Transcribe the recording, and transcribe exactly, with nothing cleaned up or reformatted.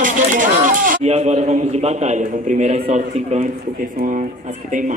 E agora vamos de batalha. Vamos primeiro as soft antes, porque são as que tem mais.